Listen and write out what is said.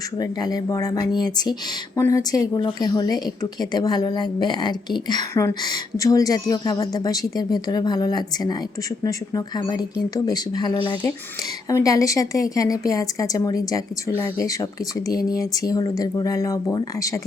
মসুরের ডালের বড়া বানিয়েছি। মনে হচ্ছে এগুলোকে হলে একটু খেতে ভালো লাগবে আর কি, কারণ ঝোল জাতীয় খাবার দাবার শীতের ভেতরে ভালো লাগছে না, একটু শুকনো শুকনো খাবারই কিন্তু বেশি ভালো লাগে। আমি ডালের সাথে এখানে পেঁয়াজ, কাঁচামরিচ যা কিছু লাগে সব কিছু দিয়ে নিয়েছি, হলুদের গুঁড়া, লবণ আর সাথে।